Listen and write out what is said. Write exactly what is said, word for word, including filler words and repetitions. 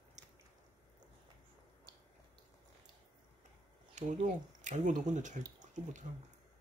저도 아이고 너 근데 잘 먹지도 못하는.